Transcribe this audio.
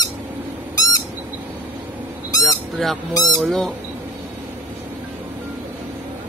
Teriak-teriak mulu.